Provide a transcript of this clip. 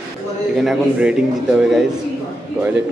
এখানে এখন রেটিং দিতে হবে গাইস, টয়লেট।